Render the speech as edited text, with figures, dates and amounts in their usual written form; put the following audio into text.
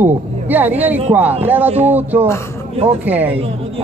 Vieni, vieni qua, leva tutto. Ok.